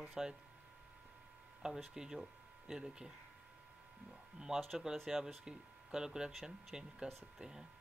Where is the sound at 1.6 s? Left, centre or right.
Centre.